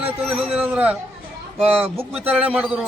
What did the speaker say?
ಏನಾಯ್ತು ಅಂದ್ರೆ, ಇನ್ನೊಂದು ಏನಂದ್ರೆ ಬುಕ್ ವಿತರಣೆ ಮಾಡಿದ್ರು.